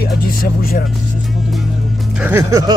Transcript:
A jdi se ožrat, se spodrý.